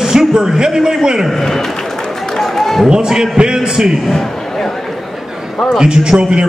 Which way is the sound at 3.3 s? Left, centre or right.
Right.